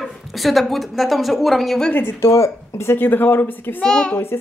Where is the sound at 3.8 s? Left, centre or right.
Centre.